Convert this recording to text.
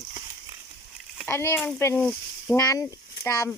อันนี้มันเป็นงานตาม